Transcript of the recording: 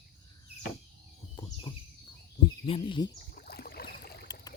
พุ่นพุ่น อุ้ยแม่นอีหลี